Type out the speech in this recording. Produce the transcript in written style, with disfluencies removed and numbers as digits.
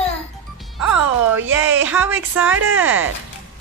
Oh, yay, how excited!